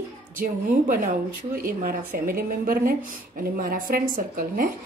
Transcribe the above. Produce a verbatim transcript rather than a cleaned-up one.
જે હું બનાવું છું એ મારા ફેમિલી મેમ્બરને અને મારા ફ્રેન્ડ સર્કલને.